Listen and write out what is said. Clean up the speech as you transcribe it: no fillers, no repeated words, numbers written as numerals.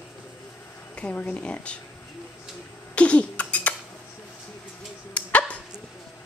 Okay, we're gonna itch. Kiki! Up!